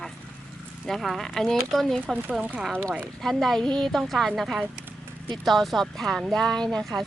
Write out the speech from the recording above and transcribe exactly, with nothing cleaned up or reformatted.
นะคะ อันนี้ต้นนี้ confirm ค่ะอร่อย ท่านใดที่ต้องการนะคะ ติดต่อสอบถามได้นะคะ